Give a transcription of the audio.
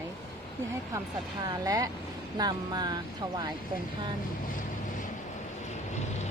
ที่ให้ความศรัทธาและนำมาถวายองค์ท่าน